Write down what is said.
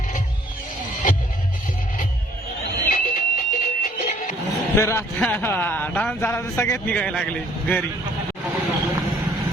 तर आता डान्स झाला तर सगळेच निघायला लागले घरी.